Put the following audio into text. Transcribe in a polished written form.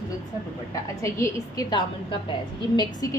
सा दुपट्टा। अच्छा, ये इसके दामन का पैच, ये मैक्सी के।